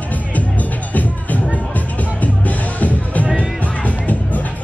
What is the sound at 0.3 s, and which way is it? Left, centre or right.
Music, left.